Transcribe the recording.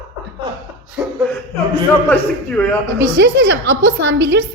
Ya biz anlaştık diyor ya. Bir şey söyleyeceğim. Apo sen bilirsin.